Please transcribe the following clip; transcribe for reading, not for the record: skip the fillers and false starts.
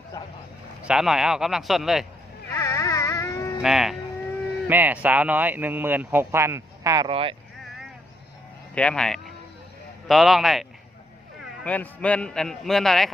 สาวหน่อย เอ้ากำลังส้นเลย แน่ แม่สาวน้อย 16,500 แถมให้ ต่อรองได้ หมื่นเท่าไหร่